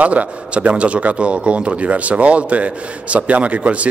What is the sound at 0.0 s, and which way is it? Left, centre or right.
Speech, right.